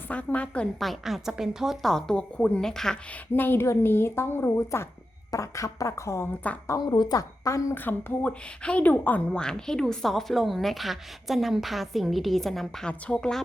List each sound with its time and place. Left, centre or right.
0.3 s speech: centre
0.8 s a woman's voice: centre
3.3 s a woman's voice: left
6.4 s speech: centre
6.9 s a woman's voice: left
7.2 s a woman's voice: left
7.8 s a woman's voice: left